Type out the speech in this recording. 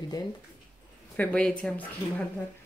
Evident. Pe băieții am schimbat, dar.